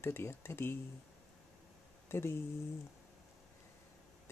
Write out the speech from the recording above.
爹哋啊，爹哋，爹哋。